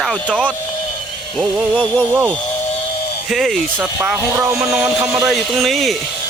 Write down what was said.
จ้าจอร์จ โว้วโว้วโว้วโว้วโว้ว เฮ้ยสัตว์ป่าของเรามานอนทำอะไรอยู่ตรงนี้?